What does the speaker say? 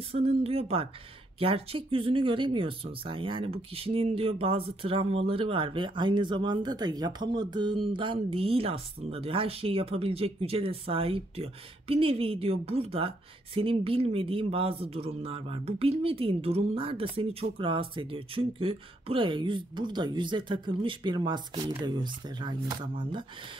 İnsanın diyor bak gerçek yüzünü göremiyorsun sen. Yani bu kişinin diyor bazı travmaları var ve aynı zamanda da yapamadığından değil aslında diyor. Her şeyi yapabilecek güce de sahip diyor. Bir nevi diyor burada senin bilmediğin bazı durumlar var. Bu bilmediğin durumlar da seni çok rahatsız ediyor. Çünkü burada yüze takılmış bir maskeyi de gösterir aynı zamanda.